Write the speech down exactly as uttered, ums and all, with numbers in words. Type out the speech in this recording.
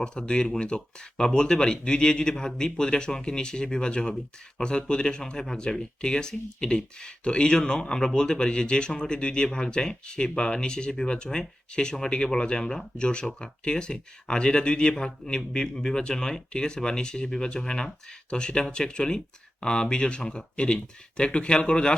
অর্থাৎ দুইয়ের গুণিতক। বা বলতে পারি দুই দিয়ে যদি ভাগ দিই প্রতিটা সংখ্যা নিঃশেষে বিভাজ্য হবে, অর্থাৎ প্রতিটা সংখ্যায় ভাগ যাবে, ঠিক আছে, এটাই। তো এই জন্য আমরা বলতে পারি যে যে সংখ্যাটি দুই দিয়ে ভাগ যায় সে বা নিঃশেষে বিভাজ্য হয় সেই সংখ্যাটিকে বলা যায় আমরা জোড় সংখ্যা, ঠিক আছে। আর যেটা দুই দিয়ে ভাগ বিভাজ্য নয়, ঠিক আছে, বা নিঃশেষে বিভাজ্য হয় না, তো সেটা হচ্ছে অ্যাকচুয়ালি বিজোড় সংখ্যা, এটাই। তো একটু খেয়াল করো জাস্ট।